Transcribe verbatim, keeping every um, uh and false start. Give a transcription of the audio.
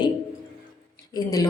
ఇందులో.